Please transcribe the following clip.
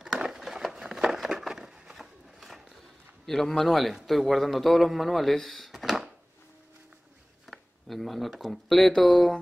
Y los manuales, estoy guardando todos los manuales. El manual completo.